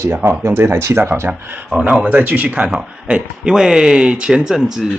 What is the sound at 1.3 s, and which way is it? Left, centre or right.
Speech, right.